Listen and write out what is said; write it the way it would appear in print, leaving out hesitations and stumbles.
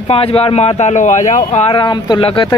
5 बार माता लो आ जाओ, आराम तो लगत।